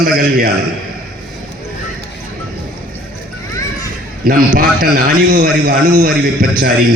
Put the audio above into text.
கல்வியாளர். நம் பாட்டன் அனுபவ அறிவை பெற்ற அறிஞர்.